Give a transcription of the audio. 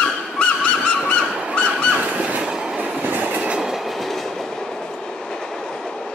(no speech)